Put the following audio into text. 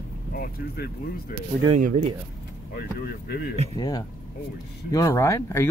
Oh, Tuesday Blues Day. We're doing a video. Oh, you're doing a video? Yeah. Holy shit. You want to ride? Are you